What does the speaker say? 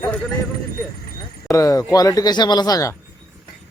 तर क्वालिटी कशी आहे मला सांगा.